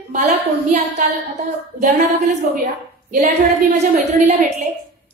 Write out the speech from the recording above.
मला कोणी काल, आता उदाहरणादाखलच बघूया, गेल्या आठवड्यात मी माझ्या मैत्रिणीला भेटले.